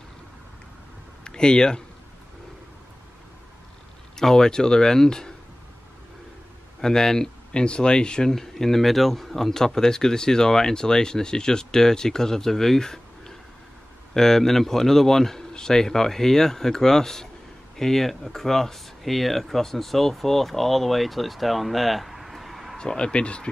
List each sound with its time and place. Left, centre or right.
1.2 s speech: left
4.2 s speech: centre
6.8 s speech: centre
22.8 s speech: left